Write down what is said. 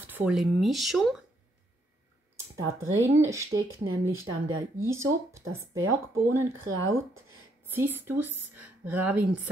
Kraftvolle Mischung. Da drin steckt nämlich dann der Isop, das Bergbohnenkraut, Cistus, Ravintsara.